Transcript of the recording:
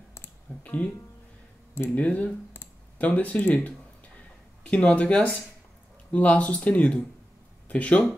Aqui, beleza? Então desse jeito. Que nota que é essa? Lá sustenido. Fechou?